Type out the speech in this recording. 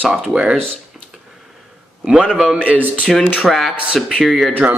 Softwares. One of them is Toontrack Superior Drum